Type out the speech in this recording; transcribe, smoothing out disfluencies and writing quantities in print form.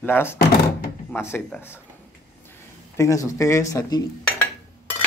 Las macetas. Fíjense ustedes aquí.